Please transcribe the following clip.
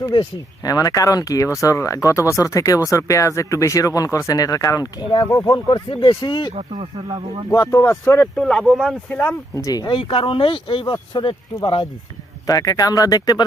বেশি। হ্যাঁ, মানে কারণ কি এবছর গত বছর থেকে এবছর পেঁয়াজ একটু বেশি রোপণ করছেন, এটার কারণ কি? এটা গোপন করছি বেশি, গত বছর একটু লাভবান ছিলাম, জি, এই কারণেই এই বছর একটু বাড়ায় দিছি। তা কাকা আমরা দেখতে।